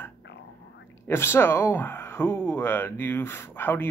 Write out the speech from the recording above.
If so, how do you